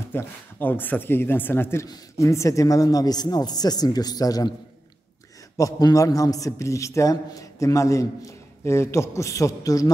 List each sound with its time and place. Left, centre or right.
0.1 s a man's voice: left
5.6 s a man's voice: left